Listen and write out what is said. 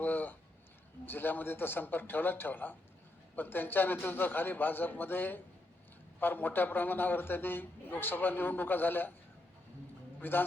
जिल्ह्यामध्ये तर संपर्क ठेवलाच ठेवला, पण त्यांच्या नेतृत्वाखाली भाजपमध्ये फार मोठ्या प्रमाणावर त्यांनी लोकसभा निवडणुका झाल्या, विधान.